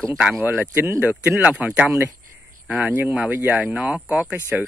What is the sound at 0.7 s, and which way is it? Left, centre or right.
Speech, right.